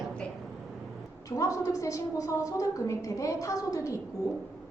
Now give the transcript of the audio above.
네. 종합소득세 신고서 소득금액 탭에 타소득이 있고.